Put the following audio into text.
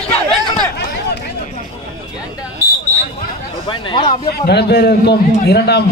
நடைபெற இருக்கும் இரண்டாம்.